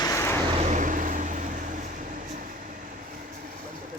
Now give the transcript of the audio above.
(no speech)